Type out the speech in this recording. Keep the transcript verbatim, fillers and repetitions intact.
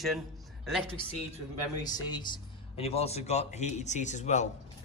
Electric seats with memory seats, and you've also got heated seats as well.